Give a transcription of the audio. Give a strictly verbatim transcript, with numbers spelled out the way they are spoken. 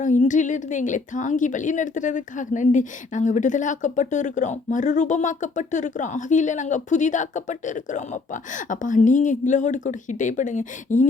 இன்றிலிருந்து எங்களை தாங்கி வழி நடத்துறதுக்காக நன்றி. நாங்கள் விடுதலாக்கப்பட்டு இருக்கிறோம், மறுரூபமாக்கப்பட்டு இருக்கிறோம், ஆவியில் நாங்கள் புதிதாக்கப்பட்டு இருக்கிறோம் அப்பா. அப்பா, நீங்கள் எங்களோடு கூட இடைப்படுங்க. இனி.